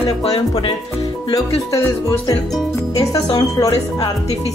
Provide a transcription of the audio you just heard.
Le pueden poner lo que ustedes gusten. Estas son flores artificiales.